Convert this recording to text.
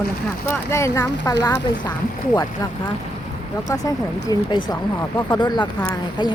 นะคะ ก็ได้น้ำปลาร้าไป3ขวดนะคะ แล้วก็เส้นขนมจีนไป2ห่อเพราะเขาลดราคาไงเขายัง